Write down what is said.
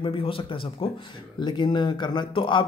में भी हो सकता है सबको, लेकिन करना तो आप।